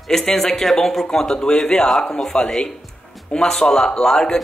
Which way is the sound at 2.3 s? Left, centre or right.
Left.